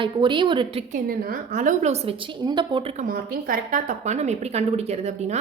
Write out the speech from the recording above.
இப்போ ஒரே ஒரு ட்ரிக் என்னென்னா, அளவு ப்ளவுஸ் வச்சு இந்த போட்டிருக்க மார்க்கிங் கரெக்டாக தப்பாக நம்ம எப்படி கண்டுபிடிக்கிறது அப்படின்னா,